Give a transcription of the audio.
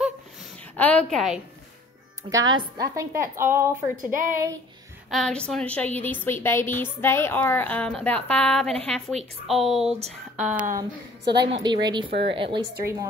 Okay, guys, I think that's all for today. I just wanted to show you these sweet babies. They are about 5.5 weeks old, so they won't be ready for at least 3 more